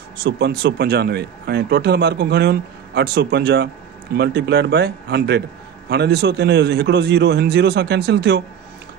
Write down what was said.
سو 595 ۽ ٽوٽل مارڪون گهڻيون آهن؟ 850 ملٽيپلائيڊ بائي 100. هاڻي ڏسو ته هن جو هڪڙو زيرو هن زيرو سان ڪينسل ٿيو.